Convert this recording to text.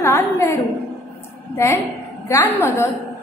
Nehru. Then grandmother.